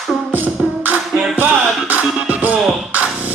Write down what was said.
And 5, 4.